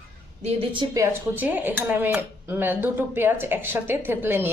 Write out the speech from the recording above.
দিয়ে দিচ্ছি পেঁয়াজ কুচি। এখানে আমি দুটো পেঁয়াজ একসাথে থেতলে নিয়ে।